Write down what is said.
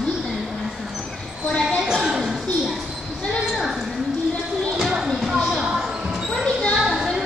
Bonita del corazón, por aquel que conocía, y solo entonces Domitillo Aquilino le creyó. Fue invitada a pasar.